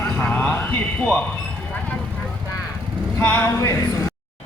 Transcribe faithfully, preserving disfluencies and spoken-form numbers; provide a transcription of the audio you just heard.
ถาที่พวก ท้าวเวสสุ